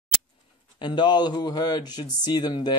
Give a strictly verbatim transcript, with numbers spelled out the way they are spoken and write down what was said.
And all who heard should see them there.